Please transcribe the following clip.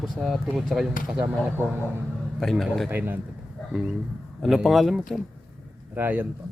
Po sa tuhod tsaka yung kasama niya pong Pahinante. Pahinante. Ano pangalan mo, Tom? Ryan po.